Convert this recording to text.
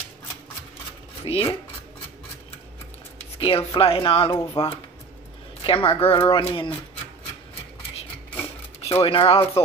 See? Scale flying all over. Camera girl running. Showing her also.